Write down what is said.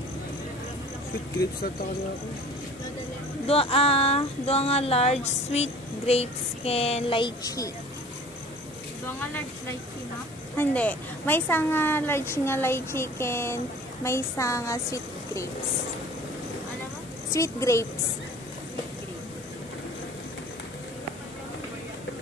Sweet grapes na tayo ako. Dua nga large sweet grapes ken lychee. Dua nga large lychee, ma'am? Hindi. Maysa nga large nga lychee ken maysa nga sweet grapes. Ano, ma'am? Sweet grapes. Sweet grapes.